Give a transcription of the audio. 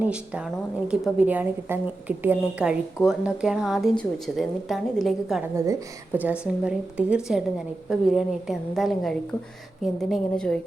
ഇഷ്ടമാണോ, എനിക്കിപ്പോൾ ബിരിയാണി കിട്ടിയാൽ നീ കഴിക്കുമോ എന്നൊക്കെയാണ് ആദ്യം ചോദിച്ചത്. എന്നിട്ടാണ് ഇതിലേക്ക് കടന്നത്. അപ്പോൾ ജാസ്മിൻ പറയും, തീർച്ചയായിട്ടും ഞാൻ ഇപ്പോൾ ബിരിയാണി കിട്ടിയാൽ എന്തായാലും കഴിക്കും, നീ എന്തിനാ ഇങ്ങനെ ചോദിക്കുന്നത്.